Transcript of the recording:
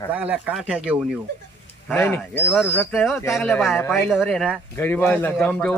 चांगल्या काठ्या घेऊन येऊ. नाही, नाही. हे भरोसाच नाही हो, चांगल्या बाया पाहिलं रे ना. गरीबाला दम देऊ.